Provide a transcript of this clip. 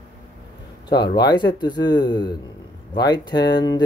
자, right의 뜻은 right hand.